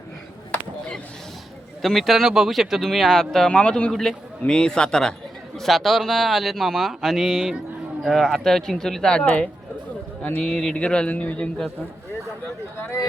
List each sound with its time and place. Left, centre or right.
0.5 s a sound: centre
1.8 s a man's voice: centre
3.5 s a man's voice: centre